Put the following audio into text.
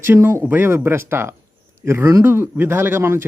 చిన్ను ఉభయ విభ్రష్ట రెండు విధాలుగా మనం.